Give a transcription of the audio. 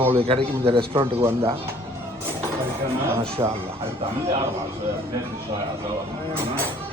உங்களுக்கு கிடைக்கும் இந்த ரெஸ்டாரண்ட்டுக்கு வந்தால். மாஷா அல்லாஹ். تعمل لي 4 شاي، 3 شاي على ذوقك.